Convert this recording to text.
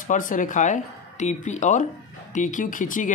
स्पर्श रेखाएं TP और TQ खींची गई।